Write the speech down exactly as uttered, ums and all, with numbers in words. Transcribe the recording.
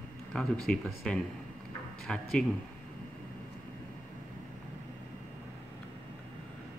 เก้าสิบสี่เปอร์เซ็นต์ Charging.